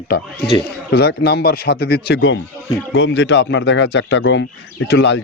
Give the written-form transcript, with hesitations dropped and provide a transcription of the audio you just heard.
জি। তো যাক, নাম্বার সাথে দিচ্ছে গম। গম যেটা আপনার দেখা যাচ্ছে একটা গম একটু লাল।